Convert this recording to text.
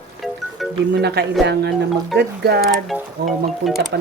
Di mo na kailangan na maggadgad o magpunta pa.